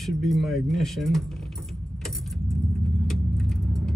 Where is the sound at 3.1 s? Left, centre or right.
Centre.